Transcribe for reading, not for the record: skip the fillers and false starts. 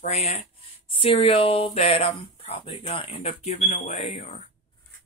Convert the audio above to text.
Brand cereal that I'm probably gonna end up giving away or